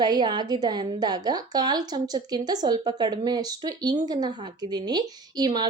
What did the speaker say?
Fry ಆಗಿದೆ ಅಂದಾಗ 1/4 ಚಮಚಕ್ಕಿಂತ ಸ್ವಲ್ಪ ಕಡಿಮೆಯಷ್ಟು ಇಂಗನ್ನ ಹಾಕಿದ್ದೀನಿ. ಈ.